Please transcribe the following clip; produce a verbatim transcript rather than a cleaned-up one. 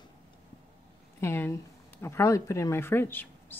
And I'll probably put it in my fridge.